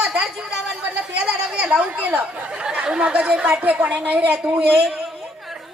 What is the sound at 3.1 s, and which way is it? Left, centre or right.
A woman's voice, right.